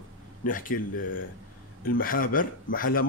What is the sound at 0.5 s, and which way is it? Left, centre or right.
Speech, left.